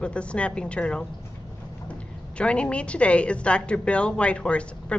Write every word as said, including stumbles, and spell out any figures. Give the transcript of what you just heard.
With a snapping turtle. Joining me today is Doctor Bill Whitehorse from